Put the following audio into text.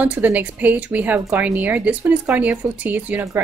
On to the next page, we have Garnier. This one is Garnier Fructis. You know,